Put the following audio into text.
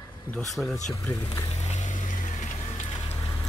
Do sledeće prilike.